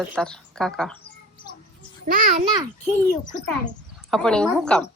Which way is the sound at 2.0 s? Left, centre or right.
Right.